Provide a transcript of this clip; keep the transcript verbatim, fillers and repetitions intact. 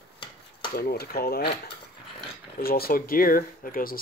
Don't know what to call that. There's also a gear that goes